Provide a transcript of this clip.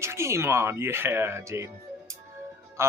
Your game on. Yeah, Jaden.